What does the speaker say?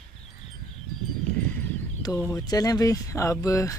तो चलें भाई, अब।